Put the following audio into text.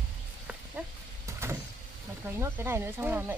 Mẹ cấy nốt cái này nữa xong là mẹ.